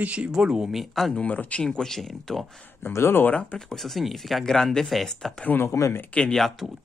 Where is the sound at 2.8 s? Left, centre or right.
Left.